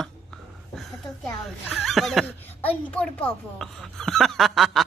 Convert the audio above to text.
तो क्या हो गया, अनपढ़ पापा।